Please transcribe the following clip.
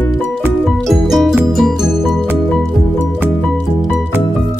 (no speech)